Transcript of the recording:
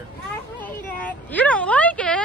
I hate it. You don't like it?